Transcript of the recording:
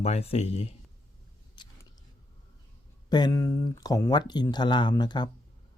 บายสี เป็นของวัดอินทรามนะครับ